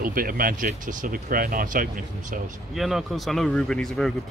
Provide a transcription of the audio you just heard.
Bit of magic to sort of create a nice opening for themselves. Yeah, no, of course, I know Ruben, he's a very good